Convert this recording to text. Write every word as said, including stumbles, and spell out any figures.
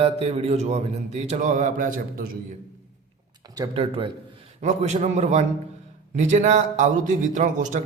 તે વિડીયો જોવા વિનંતી. ચલો, હવે આપણે આ ચેપ્ટર જોઈએ, ચેપ્ટર ટ્વેલ્વ. એમાં question number one, નીચેના આવૃત્તિ વિતરણ કોષ્ટક.